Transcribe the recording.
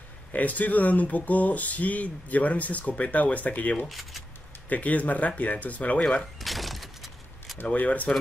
Estoy dudando un poco si llevarme esa escopeta o esta que llevo. Que aquella es más rápida, entonces me la voy a llevar. Me la voy a llevar, espero.